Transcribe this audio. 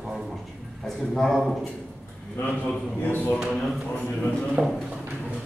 Հարմար չէ։ Այսինքն հնարավոր չէ։ Շնորհակալություն, պարոն Պարմանյան, պարոն Եղանյան։